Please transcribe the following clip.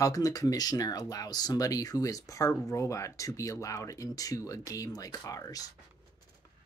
How can the commissioner allow somebody who is part robot to be allowed into a game like ours?